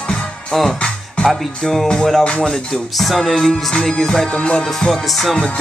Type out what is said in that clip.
I be doing what I wanna do. Some of these niggas like the motherfucking summer.